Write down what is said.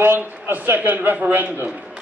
Want a second referendum.